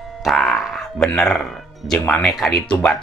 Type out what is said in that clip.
Tah bener jeung maneh ka ditu.